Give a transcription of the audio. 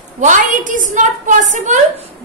Why it is not possible?